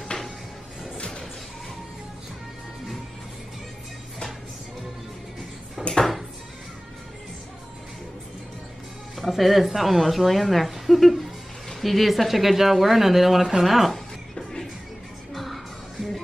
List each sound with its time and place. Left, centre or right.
0.9 s music: left
5.8 s a sound: centre
9.1 s a woman's voice: centre
14.3 s music: centre
15.3 s music: centre